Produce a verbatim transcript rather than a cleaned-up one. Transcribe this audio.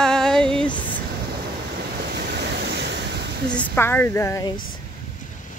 Guys, this is paradise.